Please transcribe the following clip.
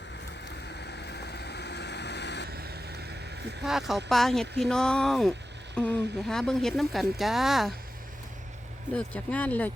สิพาเขาป่าเห็ดพี่น้อง ไปหาเบิ่งเห็ดน้ำกันจ้า เลิกจากงานแล้ว